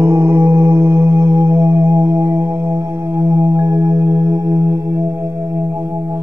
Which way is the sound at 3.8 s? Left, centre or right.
Right.